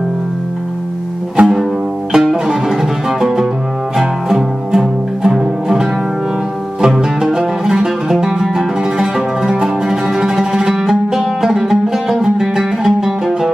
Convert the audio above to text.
(no speech)